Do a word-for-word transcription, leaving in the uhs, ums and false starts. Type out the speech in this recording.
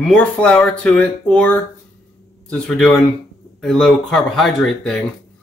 More flour to it, or since we're doing a low carbohydrate thing,